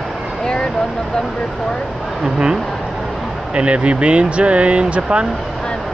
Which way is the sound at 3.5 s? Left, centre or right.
Right.